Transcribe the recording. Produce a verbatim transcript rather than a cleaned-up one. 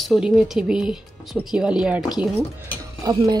कसूरी मेथी भी सूखी वाली ऐड की हूँ। अब मैं।